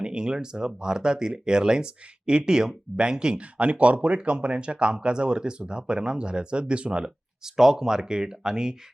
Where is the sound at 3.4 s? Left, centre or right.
Right.